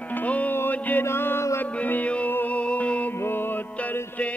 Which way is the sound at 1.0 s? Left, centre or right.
Left.